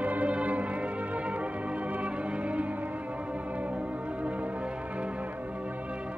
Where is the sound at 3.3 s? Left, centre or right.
Right.